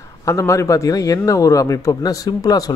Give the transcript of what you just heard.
அந்த மாதிரி பார்த்தீங்கன்னா என்ன ஒரு அமைப்பு அப்படின்னா சிம்பிளாக.